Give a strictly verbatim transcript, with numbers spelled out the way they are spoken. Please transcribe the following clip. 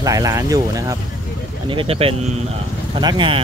หลายร้านอยู่นะครับ อันนี้ก็จะเป็นเอ่อพนักงาน